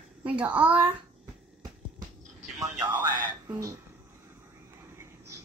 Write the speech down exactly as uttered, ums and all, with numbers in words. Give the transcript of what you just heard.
Mình rõ á. Chỉ mới nhỏ mà. Ừ.